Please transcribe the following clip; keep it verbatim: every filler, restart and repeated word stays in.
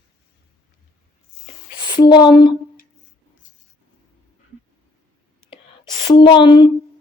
Слон. Слон.